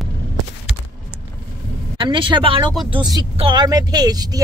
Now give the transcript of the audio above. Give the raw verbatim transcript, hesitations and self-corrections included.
हमने शरबानों को दूसरी कार में भेज दिया।